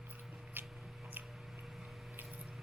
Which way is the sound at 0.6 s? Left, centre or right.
Right.